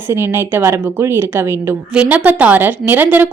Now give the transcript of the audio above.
நிர்ணயித்த வரம்புக்குள் இருக்க வேண்டும். விண்ணப்பதாரர் நிரந்தர.